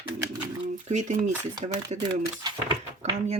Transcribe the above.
Квітень місяць. Давайте дивимось. Кам'ян.